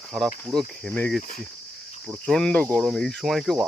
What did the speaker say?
খারাপ, পুরো ঘেমে গেছি, প্রচণ্ড গরম। এই সময় কেউ।